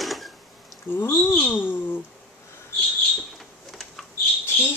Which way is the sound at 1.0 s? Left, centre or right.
Left.